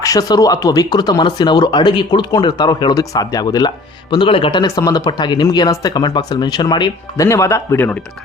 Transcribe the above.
ರಾಕ್ಷಸರು ಅಥವಾ ವಿಕೃತ ಮನಸ್ಸಿನವರು ಅಡಗಿ ಕುಳಿತುಕೊಂಡಿರ್ತಾರೋ ಹೇಳೋದಕ್ಕೆ ಸಾಧ್ಯ ಆಗೋದಿಲ್ಲ. ಬಂಧುಗಳೇ, ಘಟನೆಗೆ ಸಂಬಂಧಪಟ್ಟ ಹಾಗೆ ನಿಮ್ಗೆ ಏನಿಸುತ್ತೆ ಕಮೆಂಟ್ ಬಾಕ್ಸಲ್ಲಿ ಮೆನ್ಷನ್ ಮಾಡಿ. ಧನ್ಯವಾದ ವಿಡಿಯೋ ನೋಡಿದ್ದಕ್ಕೆ.